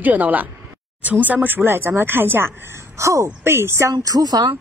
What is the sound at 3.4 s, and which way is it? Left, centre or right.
A woman's voice, right.